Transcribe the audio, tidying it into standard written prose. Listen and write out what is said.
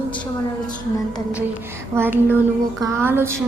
అడుగుతున్నాను తండ్రి. వారిలో నువ్వు ఒక ఆలోచన.